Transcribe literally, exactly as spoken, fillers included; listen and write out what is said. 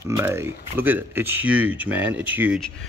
me. Look at it. It's huge, man. It's huge.